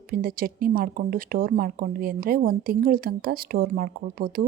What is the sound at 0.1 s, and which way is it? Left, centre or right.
Speech, right.